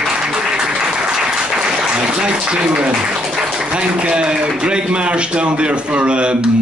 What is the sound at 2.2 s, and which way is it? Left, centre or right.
A man's voice, right.